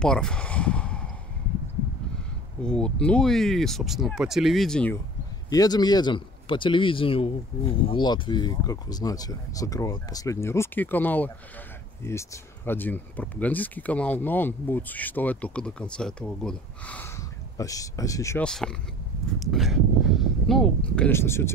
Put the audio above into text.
Паров. Вот. Ну и, собственно, по телевидению. Едем, едем. По телевидению в Латвии, как вы знаете, закрывают последние русские каналы. Есть один пропагандистский канал, но он будет существовать только до конца этого года. А сейчас, ну, конечно, все.